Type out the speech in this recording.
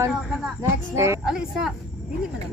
Next, next. Alisa. Dili man.